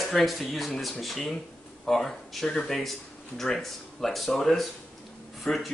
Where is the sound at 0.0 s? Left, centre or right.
Centre.